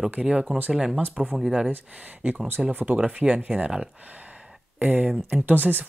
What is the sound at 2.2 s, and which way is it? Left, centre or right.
Speech, right.